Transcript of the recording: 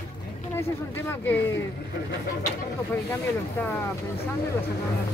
Bueno, ese es un tema que Juntos por el Cambio lo está pensando y va a sacar una